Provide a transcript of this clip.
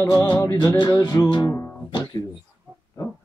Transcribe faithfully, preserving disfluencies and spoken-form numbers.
Noir lui donnait le jour.